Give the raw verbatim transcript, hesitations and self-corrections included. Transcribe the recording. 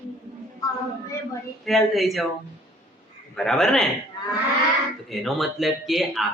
Fail થઈ જાઓ, બરાબર ને? તો એનો મતલબ કે.